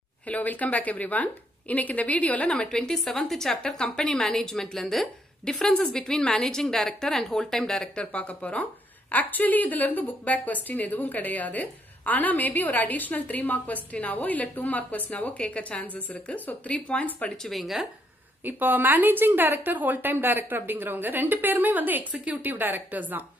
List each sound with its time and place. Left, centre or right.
0.3 s a woman's voice: left
2.5 s speech: centre
7.9 s a woman's voice: left
17.4 s speech: centre
18.4 s speech: right